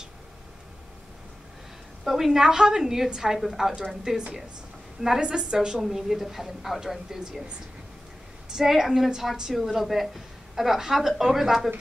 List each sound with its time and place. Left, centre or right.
2.0 s a woman's voice: centre
5.8 s a woman's voice: centre
8.5 s a woman's voice: centre